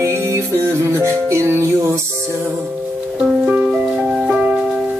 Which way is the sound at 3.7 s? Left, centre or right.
Centre.